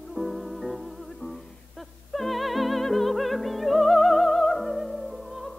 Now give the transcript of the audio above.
The spell of her beauty.